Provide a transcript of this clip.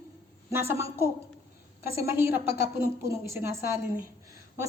Nasa mangkok. Kasi mahirap pagka punong-puno isinasalin eh. O.